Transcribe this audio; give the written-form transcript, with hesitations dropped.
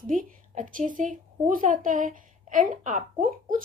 भी अच्छे से हो जाता है एंड आपको कुछ।